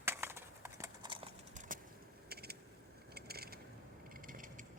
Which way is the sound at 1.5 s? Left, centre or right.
Right.